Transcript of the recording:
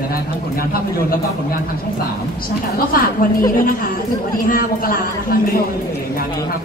นะฮะทั้งผลงานภาพยนตร์แล้วก็ผลงานทางช่อง 3 ใช่ค่ะแล้วก็ฝากวันนี้ด้วยนะคะ ถึงวันที่ 5 มกรานะคะทุกคน งานนี้ครับ